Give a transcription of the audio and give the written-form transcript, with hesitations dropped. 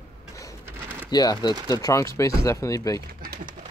Yeah, the trunk space is definitely big.